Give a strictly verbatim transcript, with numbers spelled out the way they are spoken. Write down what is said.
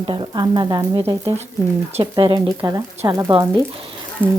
అన్న దాని మీద అయితే చెప్పారండి కథ. చాలా బాగుంది.